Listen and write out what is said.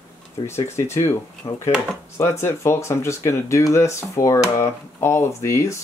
362. Okay, so that's it, folks. I'm just going to do this for all of these.